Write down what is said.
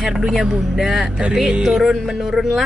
Hairdo-nya bunda, tapi turun menurun lah.